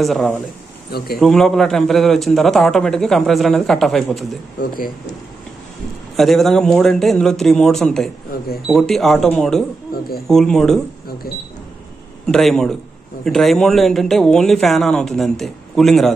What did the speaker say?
రావాలి. రూమ్ లోపల టెంపరేచర్ వచ్చిన తర్వాత ఆటోమేటిక్గా కంప్రెసర్ అనేది కట్ ఆఫ్ అయిపోతుంది. అదేవిధంగా మోడ్ అంటే ఇందులో 3 మోడ్స్ ఉంటాయి. ఒకటి auto mode, cool mode, dry mode. ఈ డ్రై మోడ్లో ఏంటంటే only fan on అవుతుంది అంతే, కూలింగ్ రాదు.